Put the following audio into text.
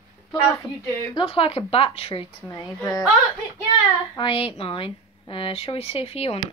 As you do. Look like a battery to me, but Oh, yeah. I ain't mine. Shall we see if you want?